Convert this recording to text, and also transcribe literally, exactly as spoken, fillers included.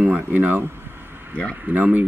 Want, you know? Yeah. You know what I mean?